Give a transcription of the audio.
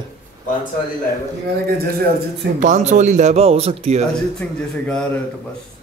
500 वाली लाइबा। मैंने कहा जैसे अरिजीत सिंह 500 वाली लाइबा हो सकती है। अरिजीत सिंह जैसे गा रहे हो तो बस।